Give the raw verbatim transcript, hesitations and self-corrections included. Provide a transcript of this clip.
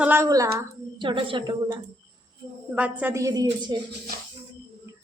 ছোলাগুলা ছোট ছোটগুলা বাচ্চা দিয়ে দিয়েছে।